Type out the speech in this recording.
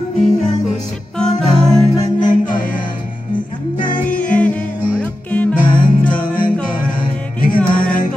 하고 싶어 널 만날 거야. 이런 날 이해해. 어렵게 마음 정한 거야. 내게 말할.